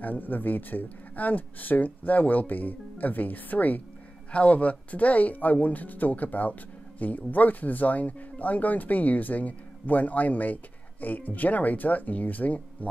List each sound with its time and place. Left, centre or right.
0.0 s speech: left